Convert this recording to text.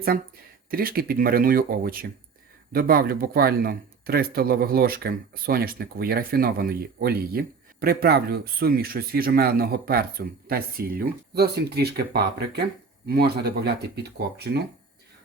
Трішки підмариную овочі. Добавлю буквально 3 столових ложки соняшникової рафінованої олії. Приправлю сумішу свіжомеленого перцю та сіллю. Зовсім трішки паприки. Можна додати підкопчену.